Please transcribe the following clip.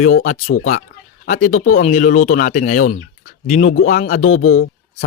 At suka. At ito po ang niluluto natin ngayon. Dinuguang adobo sa